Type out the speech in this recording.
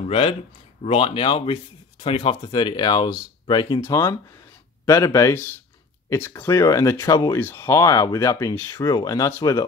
Red right now with 25 to 30 hours breaking time. Better bass, it's clearer and the treble is higher without being shrill, and that's where the